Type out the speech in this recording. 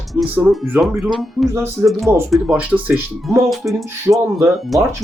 insanı üzen bir durum. Bu yüzden size bu mousepad'i başta seçtim. Bu mousepad'in şu anda large